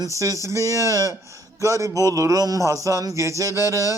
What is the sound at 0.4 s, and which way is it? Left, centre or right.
A man's voice, right.